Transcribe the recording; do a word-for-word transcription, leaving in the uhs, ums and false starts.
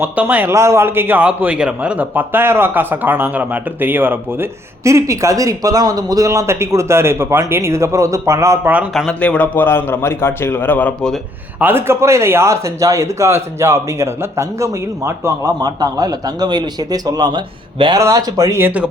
மொத்தமாக எல்லார் வாழ்க்கைக்கும் ஆப்பு வைக்கிற மாதிரி இந்த பத்தாயிரம் ரூபா காசை காணாங்கிற மேட்ரு தெரிய வரப்போகுது. திருப்பி கதிர் இப்போ தான் வந்து முதுகெல்லாம் தட்டி கொடுத்தாரு இப்போ பாண்டியன், இதுக்கப்புறம் வந்து பலார் பலார்னு கன்னத்திலே விட போறாருங்கிற மாதிரி காட்சிகள் வேற வரப்போகுது. அதுக்கப்புறம் இதை யார் செஞ்சா, எதுக்காக செஞ்சா அப்படிங்கிறதுல தங்கமயில் மாட்டுவாங்களா மாட்டாங்களா, இல்லை தங்கமயில் விஷயத்தையே சொல்லாமல் வேற ஏதாச்சும் பழி ஏற்றுக்க.